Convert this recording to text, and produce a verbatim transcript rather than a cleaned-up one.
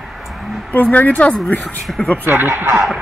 Po zmianie czasu dwie godziny do przodu.